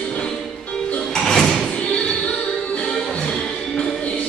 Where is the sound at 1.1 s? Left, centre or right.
Centre.